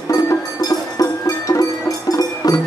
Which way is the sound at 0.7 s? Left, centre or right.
Left.